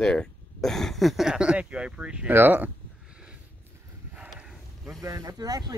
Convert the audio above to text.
There. Yeah, thank you. I appreciate it. Yeah. It's actually